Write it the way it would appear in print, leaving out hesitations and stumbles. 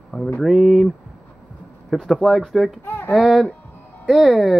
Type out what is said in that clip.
On the green, hits the flagstick, and in.